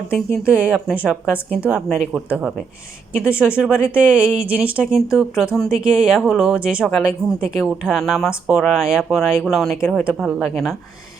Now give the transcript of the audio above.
দিন কিন্তু এই আপনি সব কাজ কিন্তু আপনারই করতে হবে। কিন্তু শ্বশুরবাড়িতে এই জিনিসটা কিন্তু প্রথম দিকে ইয়া হলো যে সকালে ঘুম থেকে উঠা, নামাজ পড়া, ইয়া পড়া, এগুলো অনেকের হয়তো ভালো লাগে না।